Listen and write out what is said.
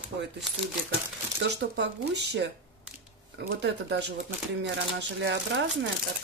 Выходит из тюбика. То, что погуще, вот это даже, вот, например, она желеобразная.